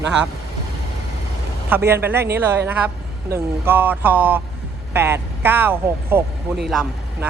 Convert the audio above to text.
นะครับ ทะเบียนเป็นเลขนี้เลยนะครับ 1กท8966 บุรีรัมย์นะ